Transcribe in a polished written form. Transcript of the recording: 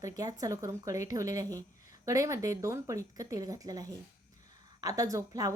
तर गॅस चालू करून कढई ठेवलेली आहे. कढईमध्ये 2 पळी इतकं तेल घातलेलं आहे. आता जो फ्लावर.